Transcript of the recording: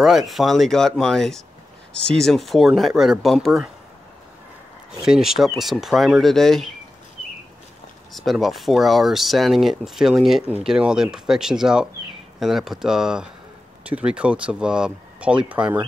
All right, finally got my season 4 Nightrider bumper finished up with some primer today. Spent about 4 hours sanding it and filling it and getting all the imperfections out. And then I put 2-3 coats of poly primer.